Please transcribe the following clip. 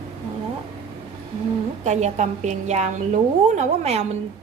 เอาละกายกรรมเปียงยางมันรู้นะว่าแมวมัน